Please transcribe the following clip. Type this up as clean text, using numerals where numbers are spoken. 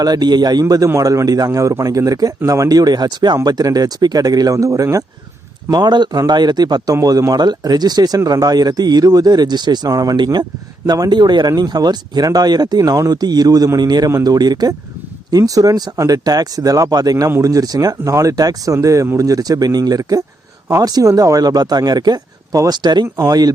DI 50 model வண்டி தாங்க விற்பனைக்கு வந்திருக்கு. இந்த வண்டியுடைய HP 52 HP கேட்டகரியில் வந்து வருங்க. Model 2019 model, registration 2020 registration ஆன வண்டிங்க. இந்த வண்டியுடைய ரன்னிங் ஹவர்ஸ் 2420 மணி நேரம் வந்து ஓடி இருக்கு. Insurance and tax இதெல்லாம் பார்த்தீங்கன்னா முடிஞ்சிருச்சுங்க. நாலு டேக்ஸ் வந்து முடிஞ்சிருச்சு, பெண்டிங்கில் இருக்குது. ஆர்சி வந்து அவைலபிளாக தாங்க இருக்குது. Power steering, oil.